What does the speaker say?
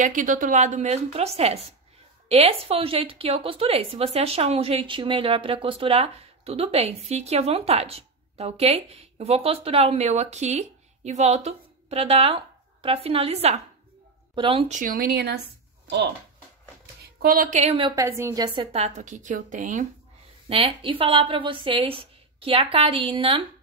E aqui do outro lado o mesmo processo. Esse foi o jeito que eu costurei. Se você achar um jeitinho melhor pra costurar, tudo bem, fique à vontade, tá ok? Eu vou costurar o meu aqui e volto pra finalizar. Prontinho, meninas. Ó, coloquei o meu pezinho de acetato aqui que eu tenho, né? E falar pra vocês que a Karina,